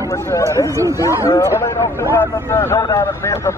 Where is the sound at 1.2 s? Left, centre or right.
Left.